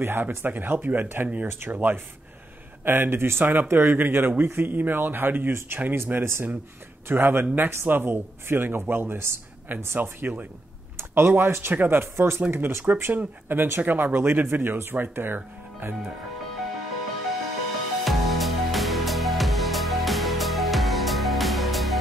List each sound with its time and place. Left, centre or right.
0.0 s speech: right
18.0 s music: centre